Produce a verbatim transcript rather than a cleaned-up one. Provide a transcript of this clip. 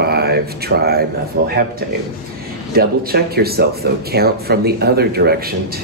Five trimethylheptane. Double check yourself though. Count from the other direction too.